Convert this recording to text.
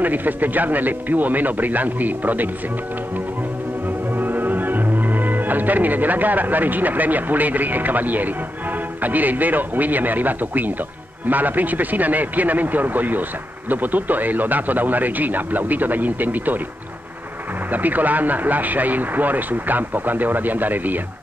Di festeggiarne le più o meno brillanti prodezze. Al termine della gara la regina premia puledri e cavalieri. A dire il vero, William è arrivato quinto, ma la principessina ne è pienamente orgogliosa. Dopotutto è lodato da una regina, applaudito dagli intenditori. La piccola Anna lascia il cuore sul campo quando è ora di andare via.